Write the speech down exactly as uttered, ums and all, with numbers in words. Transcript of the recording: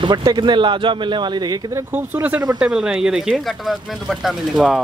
दुपट्टे कितने लाजवाब मिलने वाली, देखिए कितने खूबसूरत से दुपट्टे मिल रहे हैं, ये देखिए। कटवर्क में दुपट्टा मिलेगा। वाह।